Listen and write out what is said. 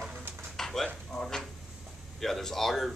What? Auger. Yeah, there's auger.